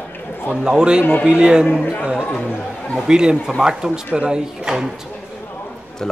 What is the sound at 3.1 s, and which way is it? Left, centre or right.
A man's voice, centre.